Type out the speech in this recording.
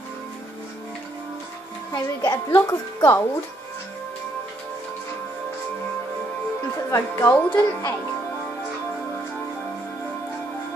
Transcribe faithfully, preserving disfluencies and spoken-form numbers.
Now we get a block of gold and put the golden egg.